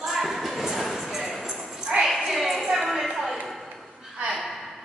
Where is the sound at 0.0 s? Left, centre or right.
Centre.